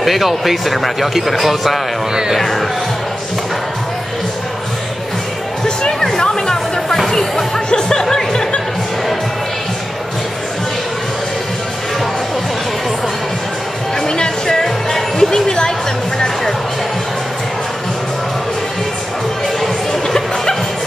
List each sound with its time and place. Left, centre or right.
0.0 s speech: centre
5.9 s chatter: centre
7.1 s a sound: centre
7.7 s music: left
14.0 s music: left
14.9 s music: centre
15.4 s a woman's voice: left
19.6 s a sound: centre